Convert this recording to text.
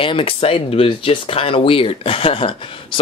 I am excited, but it's just kind of weird. So